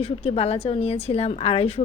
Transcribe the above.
শুটকি বালাচাও নিয়েছিলাম 250।